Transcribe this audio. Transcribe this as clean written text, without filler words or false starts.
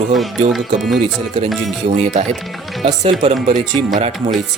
गृह उद्योग कबनूर इचलकरंजी घेऊन येत आहेत अस्सल परंपरेची मराठमोळी.